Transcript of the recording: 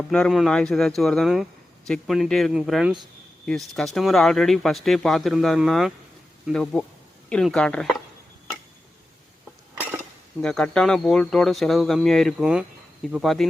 Abnormal noise ஏதாச்சும் வருதான்னு check பண்ணிகிட்டே இருக்குங்க ஃப்ரெண்ட்ஸ். இது கஸ்டமர் ஆல்ரெடி ஃபஸ்ட்டே பார்த்துருந்தாருன்னா இந்த இருங்க காட்டுறேன். இந்த கட்டான போல்ட்டோட செலவு கம்மியாக இருக்கும். இப்போ பார்த்தீங்கன்னா.